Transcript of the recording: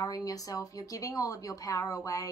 Yourself, you're giving all of your power away.